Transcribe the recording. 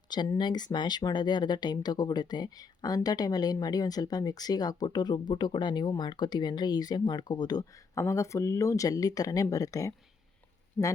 ಚೆನ್ನಾಗಿ ಸ್ಮ್ಯಾಶ್ ಮಾಡೋದೇ ಅರ್ಧ ಟೈಮ್ ತೊಗೊಬಿಡುತ್ತೆ. ಅಂಥ ಟೈಮಲ್ಲಿ ಏನು ಮಾಡಿ, ಒಂದು ಸ್ವಲ್ಪ ಮಿಕ್ಸಿಗೆ ಹಾಕ್ಬಿಟ್ಟು ರುಬ್ಬಿಟ್ಟು ಕೂಡ ನೀವು ಮಾಡ್ಕೋತೀವಿ ಅಂದರೆ ಈಸಿಯಾಗಿ ಮಾಡ್ಕೋಬೋದು. ಆವಾಗ ಫುಲ್ಲು ಜಲ್ಲಿ ಥರನೇ ಬರುತ್ತೆ. ನಾನು.